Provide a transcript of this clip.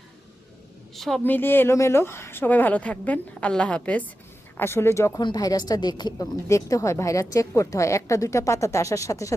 সব মিলিয়ে এলোমেলো। সবাই ভালো থাকবেন, আল্লাহ হাফেজ। আসলে যখন ভাইরাসটা দেখতে হয়, ভাইরাস চেক করতে হয়, একটা দুইটা পাতাতে আসার সাথে সাথে।